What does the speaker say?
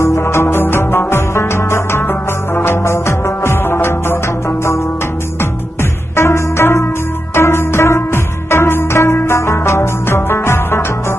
(no speech)